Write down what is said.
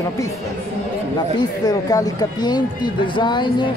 Una pizza, locali capienti, design.